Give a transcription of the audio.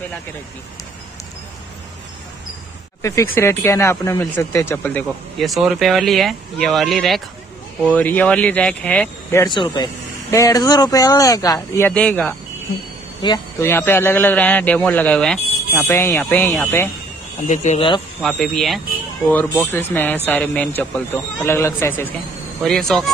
पे ला के रख दी। यहाँ पे फिक्स रेट के है ना आपने मिल सकते हैं चप्पल। देखो ये 100 रुपये वाली है ये वाली रैक, और ये वाली रैक है 150 रुपये। 150 रुपये लेगा या देगा, ठीक है। तो यहाँ पे अलग अलग डेमो लगाए हुए हैं, यहाँ पे, यहाँ पे, यहाँ पे, अंदर की तरफ वहाँ पे भी है। और बॉक्सेस में है सारे मेन चप्पल, तो अलग अलग साइजेस के। और ये सॉक्स।